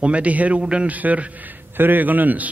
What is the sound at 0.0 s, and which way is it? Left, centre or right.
A man's voice, right.